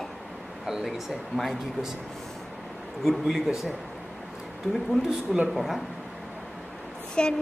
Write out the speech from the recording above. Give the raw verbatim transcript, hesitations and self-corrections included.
ভাল লাগিছে। মায়ে কি কৈছে? গুড বুলি কৈছে। তুমি কোনটো স্কুলত পঢ়া?